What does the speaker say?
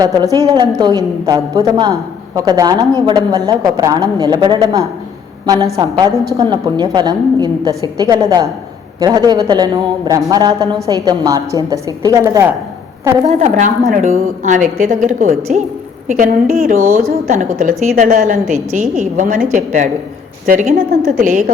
తులసీదళంతో ఇంత అద్భుతమా? ఒక దానం ఇవ్వడం వల్ల ఒక ప్రాణం నిలబడడమా? మనం సంపాదించుకున్న పుణ్యఫలం ఇంత శక్తి గలదా? గ్రహదేవతలను బ్రహ్మరాతను సైతం మార్చేంత శక్తి గలదా? తర్వాత బ్రాహ్మణుడు ఆ వ్యక్తి దగ్గరకు వచ్చి ఇక నుండి రోజు తనకు తులసీదళాలను తెచ్చి ఇవ్వమని చెప్పాడు. జరిగిన తంతు తెలియక.